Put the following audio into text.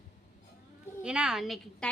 ஏன்னா அன்னைக்கு.